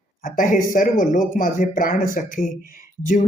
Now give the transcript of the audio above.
आता हे सर्व लोक माझे प्राण सखे. जीव.